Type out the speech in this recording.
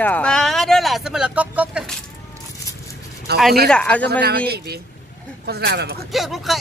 มาเด้อล่ะ สมละก๊อกก๊อก อันนี้ล่ะ เอาจะมันมี โฆษณาแบบ เก่งลูกค้า